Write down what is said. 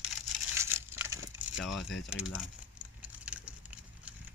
Cara saya cari belang.